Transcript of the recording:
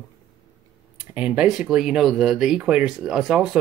And basically, you know, the equator, it's also